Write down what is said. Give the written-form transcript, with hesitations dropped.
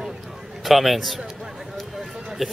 Comments. If